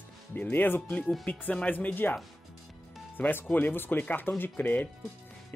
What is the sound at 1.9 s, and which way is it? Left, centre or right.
Speech, left.